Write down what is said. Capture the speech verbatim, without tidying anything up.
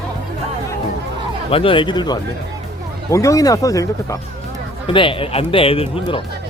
어. 완전 애기들도 왔네. 원경이네 왔어도 재밌었겠다. 근데 애- 안 돼, 애들 힘들어.